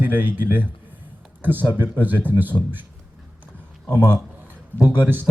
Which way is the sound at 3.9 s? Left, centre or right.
Right.